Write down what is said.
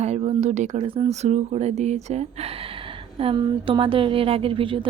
ভাইয়ের বন্ধু ডেকোরেশন শুরু করে দিয়েছে। তোমাদের এর আগের ভিডিওতে।